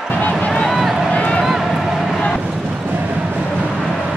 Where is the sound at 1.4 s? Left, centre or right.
Centre.